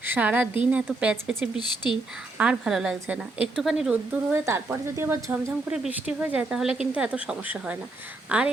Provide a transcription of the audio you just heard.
সারা দিন এত প্যাচ প্যাচে বৃষ্টি, আর ভালো লাগছে না। একটুখানি রোদ্দুর হয়ে তারপরে যদি আবার ঝমঝম করে বৃষ্টি হয়ে যায় তাহলে কিন্তু এত সমস্যা হয় না। আর।